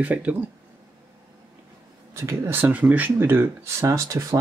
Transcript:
Effectively. To get this information, we do SAS to